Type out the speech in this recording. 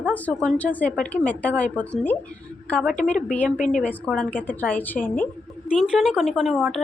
So కొంచెం సేపటికి మెత్తగా అయిపోతుంది. కాబట్టి మీరు బియ్యం పిండి వేసుకోవడానికి అయితే ట్రై చేయండి. దీంట్లోనే కొన్ని కొన్ని వాటర్.